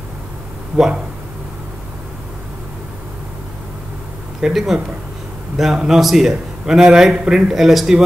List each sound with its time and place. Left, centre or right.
0.7 s a man's voice: centre
4.4 s a man's voice: centre